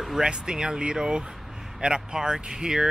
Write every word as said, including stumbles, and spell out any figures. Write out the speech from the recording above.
Resting a little at a park here.